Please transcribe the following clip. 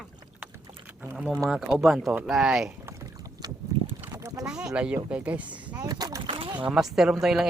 Ang among mga kauban to, lay. Nagapalahi. Layo kay guys. Layo sa nagapalahi. Mga master mo to ilang.